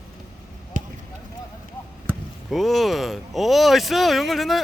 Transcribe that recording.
Good. 오, nice. 연결됐나요?